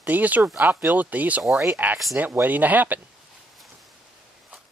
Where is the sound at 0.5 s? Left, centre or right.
Right.